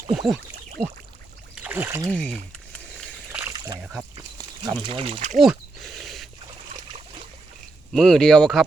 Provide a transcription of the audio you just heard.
โอ้โห โอ้โห ได้แล้วครับ กำหัวอยู่ อู้ มือเดียวครับ